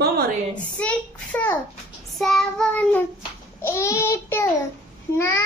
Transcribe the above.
6, 7, 8, 9.